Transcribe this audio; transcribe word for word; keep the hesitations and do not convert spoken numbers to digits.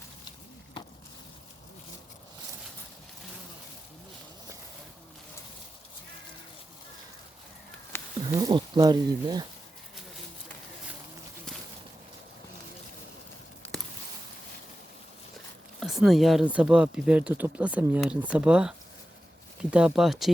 Aha, otlar yine. Aslında yarın sabah biber de toplasam yarın sabah bir daha bahçe.